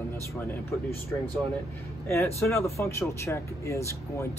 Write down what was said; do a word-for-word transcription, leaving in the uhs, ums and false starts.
On this one and put new strings on it. And so now the functional check is going